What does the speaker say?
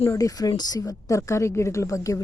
ನೋಡಿ ಫ್ರೆಂಡ್ಸ್, ಇವತ್ತು ತರಕಾರಿ ಗಿಡಗಳ ಬಗ್ಗೆ.